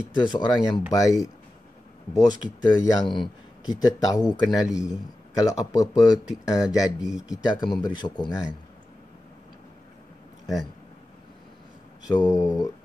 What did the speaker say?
Kita seorang yang baik, bos kita yang kita tahu kenali, kalau apa-apa jadi, kita akan memberi sokongan. Kan? So.